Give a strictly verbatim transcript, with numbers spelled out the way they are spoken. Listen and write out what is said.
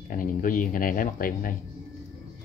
Cái này nhìn có duyên, cái này lấy mặt tiền đây.